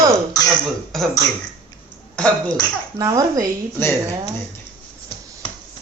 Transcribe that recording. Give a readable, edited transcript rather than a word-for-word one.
అబ్బు అబ్బు అబ్బు. నవరు వెయ్యి. లేదు లేదు.